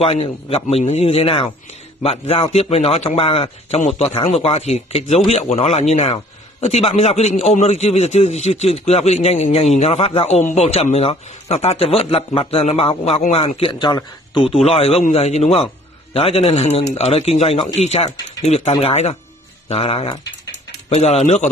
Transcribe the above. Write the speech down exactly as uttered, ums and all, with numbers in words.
Qua gặp mình nó như thế nào, bạn giao tiếp với nó trong ba trong một tuần tháng vừa qua thì cái dấu hiệu của nó là như nào, thì bạn mới ra quyết định ôm nó chứ. Bây giờ chưa chưa chưa ra quyết định nhanh nhanh nhìn nó phát ra ôm bầu trầm với nó, nó ta sẽ vớt lật mặt ra, nó báo báo công an kiện cho tù tù lòi gông ra chứ, đúng không? Đấy, cho nên là ở đây kinh doanh nó cũng y chang như việc tán gái thôi. Đấy, đấy, đấy. Bây giờ là nước của